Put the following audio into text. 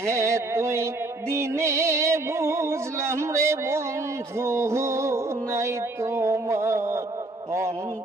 তুই দিনে বুঝলাম রে বন্ধু নাই তোমার।